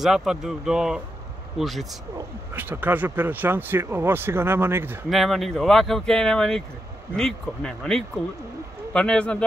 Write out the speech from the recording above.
Zapadu do Užica. Što kažu Piroćanci, ovo si ga nema nigde. Nema nigde. Ovakav kej nema nigde. Niko nema, niko. Pa ne znam da.